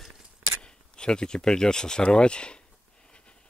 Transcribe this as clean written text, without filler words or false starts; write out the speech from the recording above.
Все-таки придется сорвать.